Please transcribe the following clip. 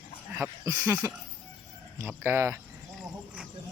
ครับ ครับก็